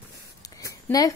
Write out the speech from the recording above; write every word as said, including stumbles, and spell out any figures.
Now.